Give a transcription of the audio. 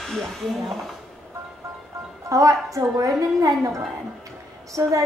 Yeah, we know. Alright, so we're in Nintendoland. So that.